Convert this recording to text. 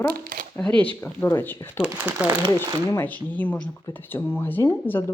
Гречка, до речі, хто шукає гречку в Німеччині, її можна купити в цьому магазині за